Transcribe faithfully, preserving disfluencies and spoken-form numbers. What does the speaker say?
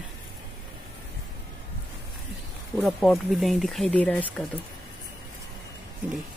पूरा पॉट भी नहीं दिखाई दे रहा है इसका तो। देखिए।